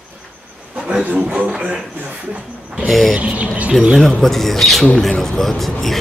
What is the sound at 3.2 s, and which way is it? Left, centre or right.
Speech, right.